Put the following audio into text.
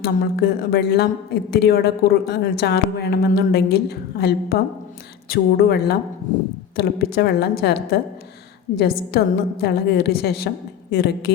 നമ്മൾക്ക് വെള്ളം ഇത്തിരിയോടെ ചാറ് വേണമെന്നുണ്ടെങ്കിൽ അല്പം ചൂടുവെള്ളം, തിളപ്പിച്ച വെള്ളം ചേർത്ത് ജസ്റ്റ് ഒന്ന് തിള കയറിയ ശേഷം ഇറക്കി.